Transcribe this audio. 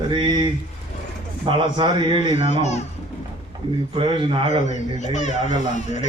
ಸರಿ, ಭಾಳ ಸಾರಿ ಹೇಳಿ ನಾನು, ಇದು ಪ್ರಯೋಜನ ಆಗಲ್ಲ, ಇಲ್ಲಿ ಡೈರಿ ಆಗಲ್ಲ ಅಂತೇಳಿ.